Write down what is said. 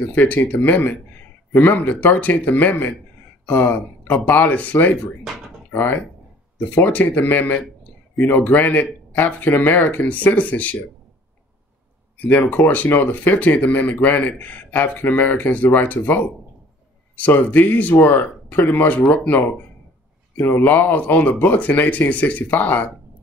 And 15th Amendment. Remember, the 13th Amendment abolished slavery, all right? The 14th Amendment, you know, granted African American citizenship. And then, of course, you know, the 15th Amendment granted African Americans the right to vote. So if these were pretty much, you know, laws on the books in 1865,